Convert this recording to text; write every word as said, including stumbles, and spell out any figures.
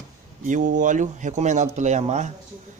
E o óleo recomendado pela Yamaha.